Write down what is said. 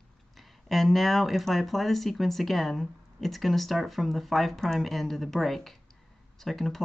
And now if I apply the sequence again, it's going to start from the 5' end of the break. So I can apply